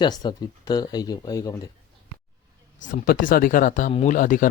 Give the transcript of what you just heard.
असतात वित्त आयोगामध्ये. संपत्तीचा अधिकार आता मूल अधिकार.